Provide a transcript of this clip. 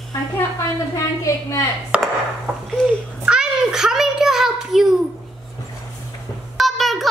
I can't find the pancake mix. I'm coming to help you.